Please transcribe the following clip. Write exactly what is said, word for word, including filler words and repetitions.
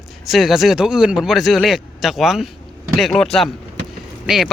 ซื้อก็ซื้อตัวอื่นผมบ่ได้ซื้อเลขจากขวาง เลขรถซ้ำ นี่.